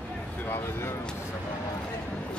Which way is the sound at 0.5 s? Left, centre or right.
Left.